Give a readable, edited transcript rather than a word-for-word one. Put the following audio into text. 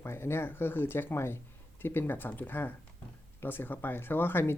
ไปอันเนี้ยก็คือแจ็คไมค์ที่เป็นแบบ 3.5 เราเสียบเข้าไปแสดงว่าใครมี